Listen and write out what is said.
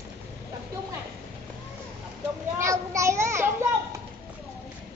Tập trung nè. Tập trung vô. Đâu đây quá. Tập trung vô.